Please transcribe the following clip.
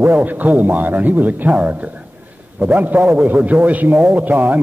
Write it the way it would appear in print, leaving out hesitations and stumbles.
Welsh coal miner, and he was a character. But that fellow was rejoicing all the time.